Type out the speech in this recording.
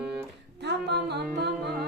ধা পা মা পা মা।